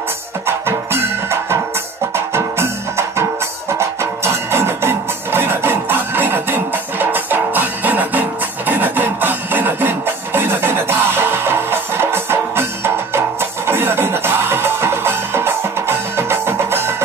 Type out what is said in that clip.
(no speech)